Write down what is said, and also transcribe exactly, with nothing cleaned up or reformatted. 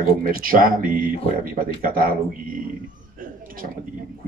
Commerciali, poi aveva dei cataloghi, diciamo, di cui